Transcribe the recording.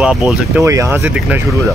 आप बोल सकते हो वो यहाँ से दिखना शुरू हो जाता।